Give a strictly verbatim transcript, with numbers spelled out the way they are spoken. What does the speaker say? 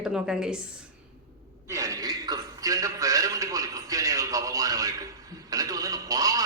നോക്കാം ഗൈസ്. ഈ ക്രിസ്ത്യന്റെ പേര് വേണ്ടി പോലെ ക്രിസ്ത്യാനികൾക്ക് അപമാനമായിട്ട് എന്നിട്ട് വന്നിട്ട് കൊണ.